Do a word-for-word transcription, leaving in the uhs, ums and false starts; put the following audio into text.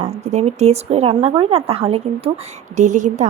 যদি আমি টেস্ট করে রান্না করি না, তাহলে কিন্তু ডেলি কিন্তু।